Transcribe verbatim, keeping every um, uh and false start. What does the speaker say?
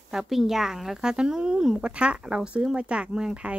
เตาปิ้งย่างแล้วก็ตอนนู้นหมูกระทะเราซื้อมาจากเมืองไทย